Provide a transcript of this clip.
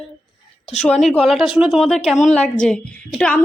তো সুহানির গলাটা শুনে তোমাদের কেমন লাগছে? একটু।